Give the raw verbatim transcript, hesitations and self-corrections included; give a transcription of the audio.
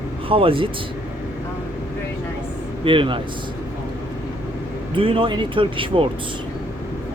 How was it? Um, very nice. Very nice. Do you know any Turkish words?